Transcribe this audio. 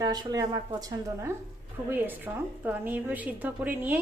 আসলে আমার পছন্দ না, খুবই স্ট্রং। তো আমি এভাবে সিদ্ধ করে নিয়ে।